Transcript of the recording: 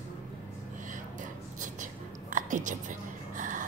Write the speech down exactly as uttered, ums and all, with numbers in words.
Get you. I get you.